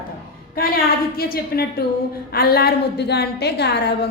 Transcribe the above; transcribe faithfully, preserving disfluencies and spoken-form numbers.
కానీ ఆదిత్య చెప్పినట్టు అల్లారు ముద్దుగా అంటే గారాబంగా.